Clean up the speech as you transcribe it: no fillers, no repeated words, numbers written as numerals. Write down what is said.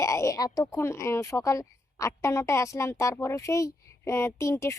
এতক্ষণ সকাল 8টা 9টায় আসলাম, তারপরেও সেই 3টে।